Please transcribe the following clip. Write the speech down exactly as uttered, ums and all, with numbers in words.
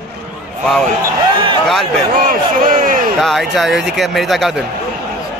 Faul. Galben. Da, aici eu zic că merita galben.